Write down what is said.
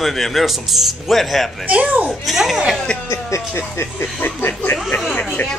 Them. There's some sweat happening. Ew! Yeah.